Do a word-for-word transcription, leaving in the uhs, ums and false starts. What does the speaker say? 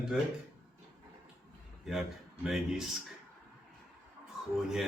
Jak menisk wchłonięty.